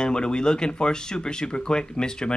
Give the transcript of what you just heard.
And what are we looking for? Super, super quick. Mr.